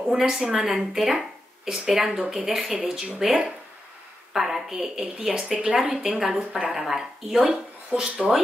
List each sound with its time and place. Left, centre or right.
0.4 s speech: centre
0.7 s a woman's voice: centre
1.7 s a woman's voice: centre
2.2 s a woman's voice: centre